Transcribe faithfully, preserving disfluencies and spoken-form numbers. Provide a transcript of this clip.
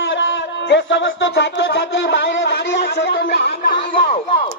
যে সমস্ত ছাত্রছাত্রী বাইরে দাঁড়িয়ে আছো, তোমরা হাত তালি দাও।